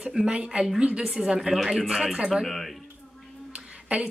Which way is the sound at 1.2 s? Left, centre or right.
Centre.